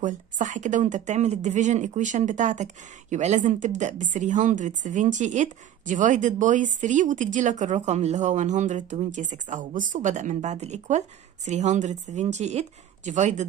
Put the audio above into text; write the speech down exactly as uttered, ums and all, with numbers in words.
صح كده؟ وانت بتعمل ال division equation بتاعتك، يبقى لازم تبدأ ب three hundred seventy-eight divided by three وتدي لك الرقم اللي هو مية ستة وعشرين. اهو بصوا، بدأ من بعد ال equal، three hundred seventy-eight divided.